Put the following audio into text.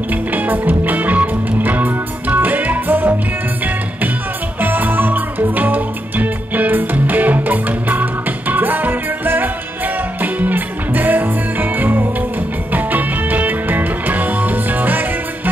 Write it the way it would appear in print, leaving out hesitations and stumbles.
Playing cold music on the barroom floor. Driving your left dead to the core. Dragging with.